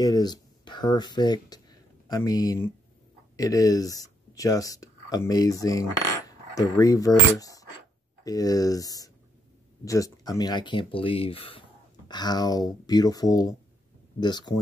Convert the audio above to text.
It is perfect. I mean, it is just amazing. The reverse is just, I mean, I can't believe how beautiful this coin.